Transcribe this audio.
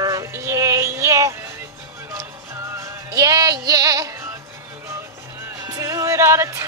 Yeah, yeah. Yeah, yeah. Do it all the time.